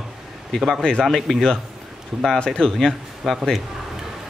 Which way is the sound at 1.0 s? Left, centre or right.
Centre.